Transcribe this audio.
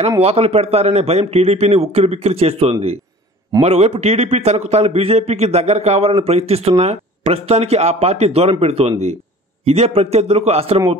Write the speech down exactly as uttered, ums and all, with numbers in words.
జనం వాతలు పెడతారనే భయం టీడీపీని ఉక్కిరిబిక్కిరి చేస్తోంది. మరోవైపు టీడీపీ తనకు తాను బీజేపీకి దగ్గర కావాలని ప్రయత్నిస్తున్నా ప్రస్తుతానికి ఆ పార్టీ దూరం పెడుతోంది. ఇదే ప్రత్యర్థులకు అస్త్రమవుతోంది.